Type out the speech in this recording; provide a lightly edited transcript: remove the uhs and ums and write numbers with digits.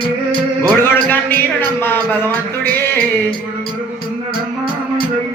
గొడుగొడు కన్నీరునమ్మా భగవంతుడే. కొడుకుతున్నాడమ్మా.